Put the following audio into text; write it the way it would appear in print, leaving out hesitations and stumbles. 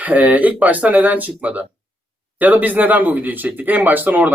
İlk başta neden çıkmadı? Ya da biz neden bu videoyu çektik? En baştan oradan.